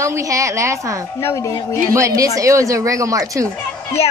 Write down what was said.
We had last time. No, we didn't. We had but this, it was a regular Mark II. Yeah.